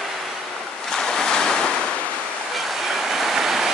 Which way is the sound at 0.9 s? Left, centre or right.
Centre.